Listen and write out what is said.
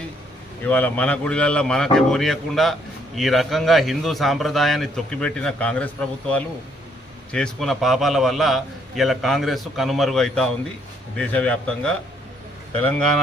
ఇవాళ మన గుడిలల్లో మనకే పోనీయకుండా ఈ రకంగా హిందూ సాంప్రదాయాన్ని తొక్కిపెట్టిన కాంగ్రెస్ ప్రభుత్వాలు చేసుకున్న పాపాల వల్ల ఇలా కాంగ్రెస్ కనుమరుగు అవుతా ఉంది దేశవ్యాప్తంగా. తెలంగాణ.